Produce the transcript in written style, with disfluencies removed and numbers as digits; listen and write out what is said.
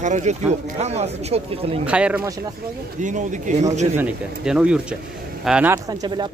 Xarajat yo'q. Hammasi чётко qilingan. Qayerda mashinasi bu? Denovniki. Denov o'ziniki. Denov Yurchi. Narxi qancha bo'lyapti?